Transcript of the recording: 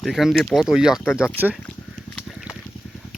এখান দিয়ে পথ, ওই আক্তার যাচ্ছে।